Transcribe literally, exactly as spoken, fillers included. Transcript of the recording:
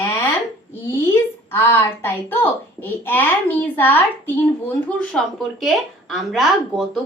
M, is, আর, তাই তো? এই এম, is, আর তিন বন্ধুর সম্পর্কে আমরা গত।